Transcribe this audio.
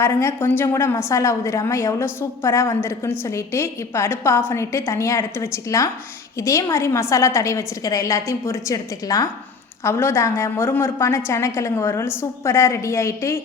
பாருங்கள், கொஞ்சம் கூட மசாலா உதிராமல் எவ்வளோ சூப்பராக வந்திருக்குன்னு சொல்லிட்டு இப்போ அடுப்பு ஆஃப் பண்ணிவிட்டு தனியாக எடுத்து வச்சுக்கலாம். இதே மாதிரி மசாலா தடவி வச்சுருக்கிற எல்லாத்தையும் பொரித்து எடுத்துக்கலாம். அவ்வளோதாங்க, மொறுமொறுப்பான சேனக்கிழங்கு வறுவல் சூப்பராக ரெடி ஆகிட்டு.